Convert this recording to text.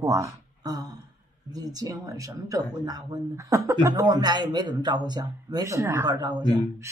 过了。啊，你结婚什么这婚那婚的，反正我们俩也没怎么照过相，没怎么一块儿照过相。